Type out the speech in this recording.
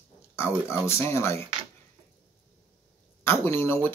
I was saying, like, I wouldn't even know what